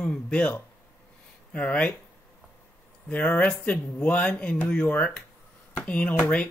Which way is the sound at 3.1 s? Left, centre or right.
Left.